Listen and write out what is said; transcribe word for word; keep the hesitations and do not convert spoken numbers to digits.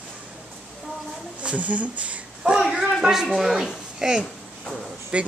Oh, you're gonna buy me There's one. chili. Hey, big.